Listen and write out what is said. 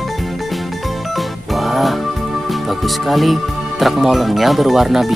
Wah, bagus sekali. Truk molennya berwarna